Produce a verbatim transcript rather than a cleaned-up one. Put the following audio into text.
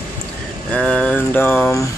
And um.